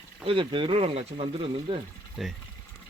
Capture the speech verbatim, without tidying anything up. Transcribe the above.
어제 베드로랑 같이 만들었는데. 네.